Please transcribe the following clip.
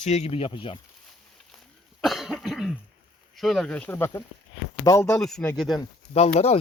Gibi yapacağım. Şöyle arkadaşlar bakın. Dal dal üstüne giden dalları alacağım.